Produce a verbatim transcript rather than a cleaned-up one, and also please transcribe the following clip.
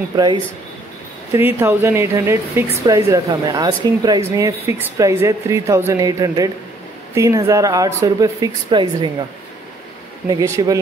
Price three thousand eight hundred fix price रखा मैं, asking price नहीं है, फिक्स प्राइस है three thousand eight hundred, तीन हज़ार आठ सौ रुपये फिक्स प्राइस रहेगा, नेगोशिएबल।